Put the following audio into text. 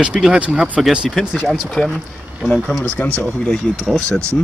Spiegelheizung habt, vergesst die Pins nicht anzuklemmen und dann können wir das Ganze auch wieder hier draufsetzen.